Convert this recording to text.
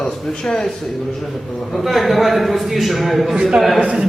Зараз включається і в режимі телеграфу. Ну так, давайте простіше, ми розглядаємо.